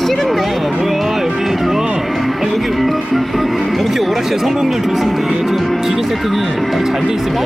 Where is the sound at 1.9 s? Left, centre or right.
Centre.